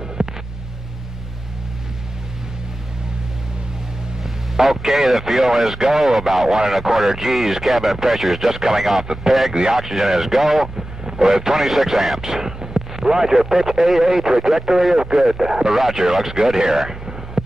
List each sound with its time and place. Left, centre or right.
0.2 s a sound: right
4.2 s vehicle: centre
5.5 s speech: centre
7.1 s speech: centre
7.6 s speech: centre
9.0 s a man's voice: right
9.8 s speech: centre
11.1 s speech: centre
11.5 s speech: centre
12.2 s a sound: centre
13.0 s a man's voice: centre